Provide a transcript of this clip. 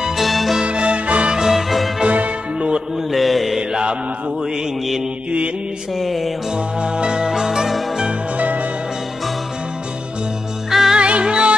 Nuốt lệ làm vui nhìn chuyến xe hoa. Anh.